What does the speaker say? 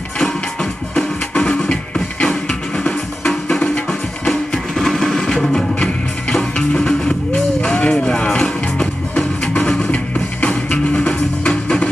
E là.